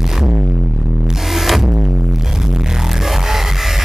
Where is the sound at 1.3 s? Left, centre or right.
Centre.